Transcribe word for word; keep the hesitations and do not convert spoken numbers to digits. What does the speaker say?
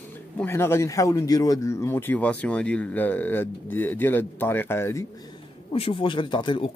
المهم حنا غادي نحاولوا نديروا هاد ال motivation ديال ديال هاد الطريقة هادي ونشوفوا واش غادي تعطي.